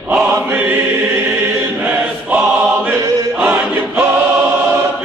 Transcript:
А ми не спали ані в.